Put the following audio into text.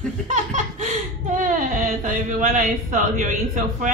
So if you want to insult your insult friend.